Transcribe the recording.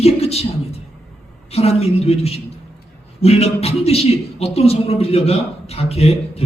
이게 끝이 아니다. 하나님이 인도해 주신다. 우리는 반드시 어떤 성으로 밀려가 닿게 될.